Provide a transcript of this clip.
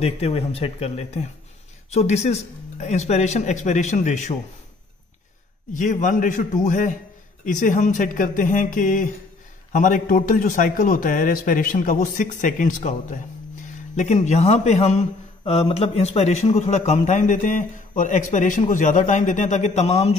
देखते हुए हम सेट कर लेते हैं। So this is inspiration expiration ratio, ये 1:2 है। इसे हम सेट करते हैं कि हमारा एक टोटल जो साइकिल होता है रेस्पिरेशन का वो 6 सेकंड्स का होता है, लेकिन यहाँ पे हम मतलब इंस्पायरेशन को थोड़ा कम टाइम देते हैं और एक्सपायरेशन को ज़्यादा टाइम देते हैं ताकि तमाम।